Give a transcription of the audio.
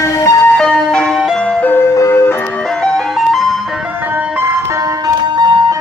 (no speech)